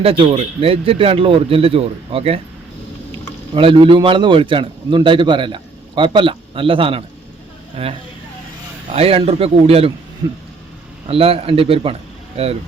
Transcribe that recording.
ചോറ് നെജ്ജിട്ട് കണ്ടുള്ള ഒറിജിനൽ ചോറ്. ഓക്കെ, നമ്മളെ ലുലുമാളെന്ന് മേടിച്ചാണ്, ഒന്നും ഉണ്ടായിട്ട് പറയല്ല, കുഴപ്പമില്ല, നല്ല സാധനമാണ്. ആയി 2 റുപ്യ കൂടിയാലും നല്ല അണ്ടിപ്പരിപ്പാണ് ഏതായാലും.